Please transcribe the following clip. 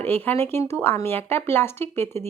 এখানে কিন্তু আমি একটা প্লাস্টিক পেতে দিই।